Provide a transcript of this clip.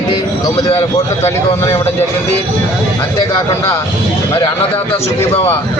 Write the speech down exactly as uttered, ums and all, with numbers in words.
తొమ్మిది వేల కోట్లు తల్లికి వందనం ఇవ్వడం జరిగింది. అంతేకాకుండా మరి అన్నదాత సుఖీభవ.